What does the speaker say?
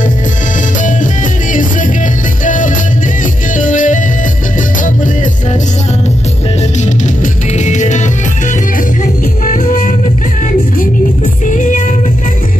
ᱠᱟᱛᱷᱟᱧ ᱮᱢᱟᱢ ᱠᱟᱱ, ᱟᱢᱤᱧ ᱠᱩᱥᱤᱭᱟᱢ ᱠᱟᱱ᱾